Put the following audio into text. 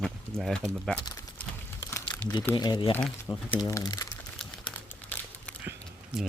Tayo sa baba. Dito yung area. Kung saan yung